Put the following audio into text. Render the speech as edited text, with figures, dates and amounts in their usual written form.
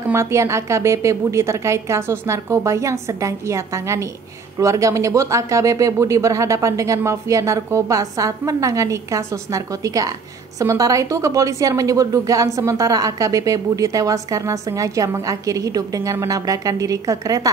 Kematian AKBP Budi terkait kasus narkoba yang sedang ia tangani. Keluarga menyebut AKBP Budi berhadapan dengan mafia narkoba saat menangani kasus narkotika. Sementara itu, kepolisian menyebut dugaan sementara AKBP Budi tewas karena sengaja mengakhiri hidup dengan menabrakkan diri ke kereta.